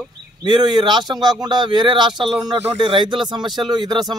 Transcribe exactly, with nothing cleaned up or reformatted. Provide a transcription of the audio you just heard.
మీరు ఈ రాష్ట్రం కాకుండా వేరే రాష్ట్రాల్లో ఉన్నటువంటి రైతుల సమస్యలు, ఇతర సమస్యలు.